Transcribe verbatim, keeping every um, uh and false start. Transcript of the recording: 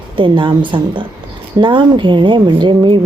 ते नाम सांगतात. नाम घेणे म्हणजे मी.